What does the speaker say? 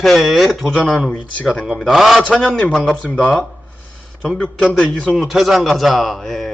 도전하는 위치가 된 겁니다. 아, 찬현님 반갑습니다. 전북현대 이승우 퇴장 가자. 예.